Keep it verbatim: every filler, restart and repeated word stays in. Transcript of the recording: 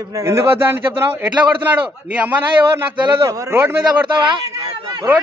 ఎందుకు వద్దా అని చెప్తున్నావు? ఎట్లా కొడుతున్నాడు? నీ అమ్మనా ఎవరు నాకు తెలియదు. రోడ్ మీద కొడతావా? రోడ్.